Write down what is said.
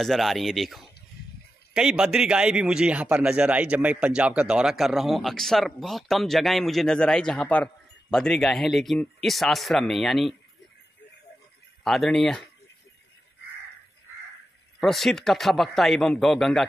नज़र आ रही है। देखो कई बद्री गाय भी मुझे यहाँ पर नज़र आई। जब मैं पंजाब का दौरा कर रहा हूँ, अक्सर बहुत कम जगहें मुझे नज़र आई जहाँ पर बद्री गाय हैं, लेकिन इस आश्रम में यानी आदरणीय प्रसिद्ध कथा वक्ता एवं गौ गंगा।